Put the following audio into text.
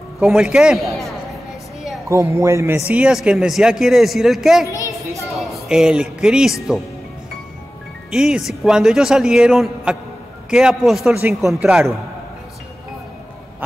¿Cómo el qué? Como el Mesías, que el Mesías quiere decir ¿el qué? Cristo. El Cristo. Y cuando ellos salieron, ¿a qué apóstol se encontraron?